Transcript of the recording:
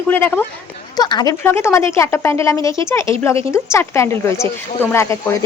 ঘুরে দেখাবো। তো আগের ভ্লগে তোমাদেরকে একটা প্যান্ডেল আমি দেখিয়েছি, আর এই ভ্লগে কিন্তু চারটে প্যান্ডেল রয়েছে। তো তোমরা এক এক করে।